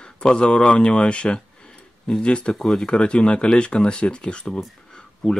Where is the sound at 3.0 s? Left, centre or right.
Left.